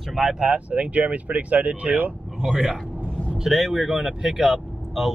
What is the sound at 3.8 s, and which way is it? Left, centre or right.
Speech, right.